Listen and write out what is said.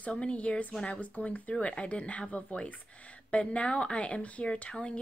So many years when I was going through it, I didn't have a voice. But now I am here telling you.